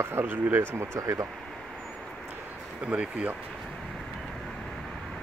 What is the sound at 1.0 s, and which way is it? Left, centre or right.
Speech, right.